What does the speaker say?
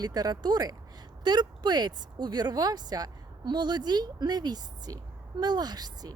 Літератури терпець увірвався молодій невістці, Мелашці.